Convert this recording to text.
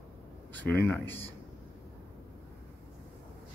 It's really nice.